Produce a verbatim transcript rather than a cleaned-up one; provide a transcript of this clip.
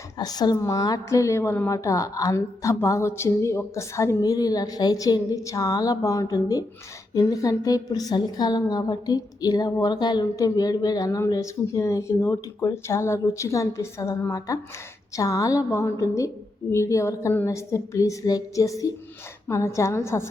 అస్సలు మాటలే లేవన్నమాట, అంత బాగా వచ్చింది. ఒక్కసారి మీరు ఇలా ట్రై చేయండి, చాలా బాగుంటుంది. ఎందుకంటే ఇప్పుడు చలికాలం కాబట్టి ఇలా ఊరగాయలు ఉంటే వేడి వేడి అన్నంలో వేసుకుని తినడానికి నోటికి కూడా చాలా రుచిగా అనిపిస్తుంది అనమాట. చాలా బాగుంటుంది. వీడియో ఎవరికైనా నచ్చితే ప్లీజ్ లైక్ చేసి మన ఛానల్ సబ్స్క్రైబ్.